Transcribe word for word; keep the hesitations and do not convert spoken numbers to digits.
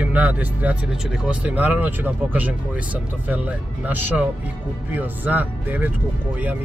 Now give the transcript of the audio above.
Na destinaciju gde ću da ih ostavim, naravno ću da vam pokažem koji sam tofele našao i kupio za devetku koju ja.